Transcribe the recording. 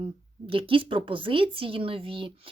якісь пропозиції нові.